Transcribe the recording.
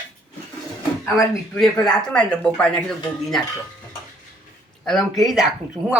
અમારે બીટુરે પર આ તો મારે ડબ્બો પાડી નાખ્યો તો ગોબી નાખ્યો. એટલે હું કેવી રાખું છું હું.